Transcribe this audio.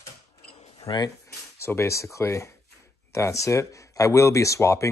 Right? So basically, that's it. I will be swapping.